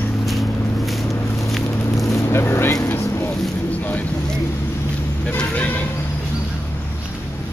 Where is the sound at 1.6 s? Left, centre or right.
Left.